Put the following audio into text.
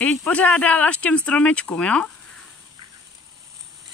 Jeď pořád dál až těm stromečkům, jo?